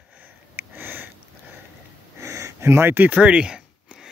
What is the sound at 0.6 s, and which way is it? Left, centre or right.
Sniff, right.